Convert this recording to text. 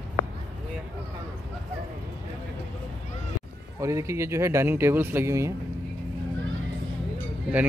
और ये देखिए ये जो है डाइनिंग टेबल्स लगी हुई हैं। डाइनिंग।